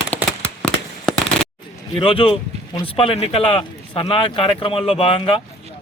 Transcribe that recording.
ఈరోజు మున్సిపల్ ఎన్నికల సన్నాహక కార్యక్రమాల్లో భాగంగా